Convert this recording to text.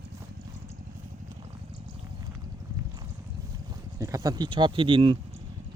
นะครับท่านที่ชอบที่ดิน